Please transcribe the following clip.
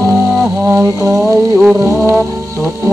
ห่างไกลอุราสุด